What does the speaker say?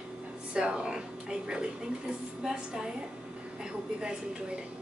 So I really think this is the best diet. I hope you guys enjoyed it.